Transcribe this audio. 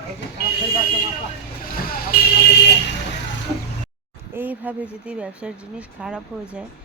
এইভাবে যদি ব্যবসার জিনিস খারাপ হয়ে যায়।